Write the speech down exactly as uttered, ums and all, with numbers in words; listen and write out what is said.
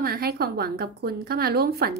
มาให้ความหวังกับคุณเข้ามาร่วมฝัน